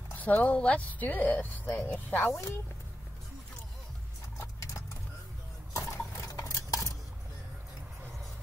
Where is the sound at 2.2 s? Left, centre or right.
Left.